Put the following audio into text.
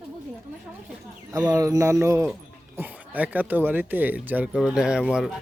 আমার নানু একা তো বাড়িতে, যার কারণে আমার।